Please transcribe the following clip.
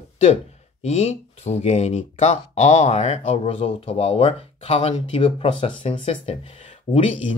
이 두 개니까 are a result of our cognitive processing system. 우리.